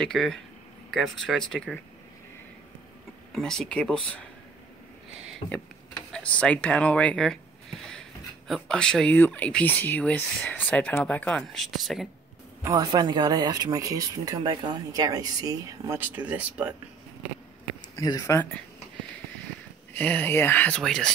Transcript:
Sticker, graphics card sticker, messy cables. Yep, side panel right here. Oh, I'll show you my PC with side panel back on. Just a second. Oh, I finally got it after my case didn't come back on. You can't really see much through this, but here's the front. Yeah, that's way dusty.